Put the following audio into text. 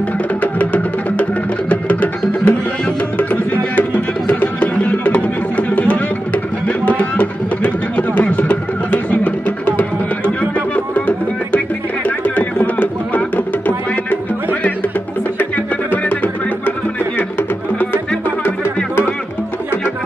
Ñoom ñoo bokk technique xëy na ñoo yem poids, waaye nag bëre bu fekkente ne bëre nañ ko rek war na mën a jeex. Seen combat bi dafa yàgg lool, yàgg.